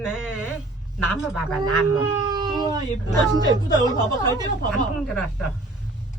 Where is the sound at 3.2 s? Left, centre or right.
Centre.